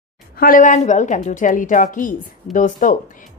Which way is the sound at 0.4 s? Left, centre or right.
Left.